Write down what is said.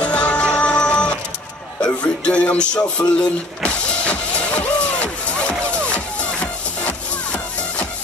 Every day I'm shuffling.